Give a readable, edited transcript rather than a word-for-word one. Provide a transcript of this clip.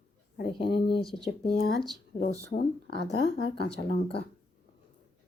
আর এখানে নিয়েছি হচ্ছে পেঁয়াজ, রসুন, আদা আর কাঁচা লঙ্কা।